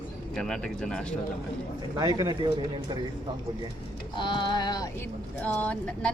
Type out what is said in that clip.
ಕರ್ನಾಟಕ ಜನ ಆಶೀರ್ವಾದ ಮಾಡಿ. ನಾಯಕ ನಟಿಯವರು ಏನು ಹೇಳ್ತಾರೆ ಈ ಸಾಂಗ್ ಬಗ್ಗೆ? ಇದು.